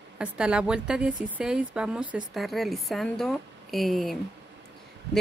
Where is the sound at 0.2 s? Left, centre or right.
Centre.